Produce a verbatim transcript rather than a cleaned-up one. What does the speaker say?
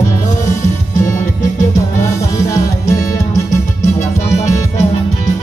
Del municipio para dar cabida a la iglesia, a la Santa Misa.